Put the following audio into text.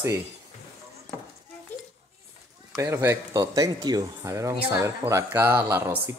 Sí. Perfecto, thank you. A ver, vamos a ver por acá la Rosita.